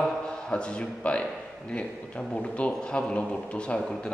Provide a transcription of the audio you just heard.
80杯で、こちらボルトハブのボルトサークルって。